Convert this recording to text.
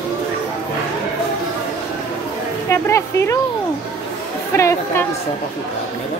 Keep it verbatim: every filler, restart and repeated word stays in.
Eu prefiro fresca.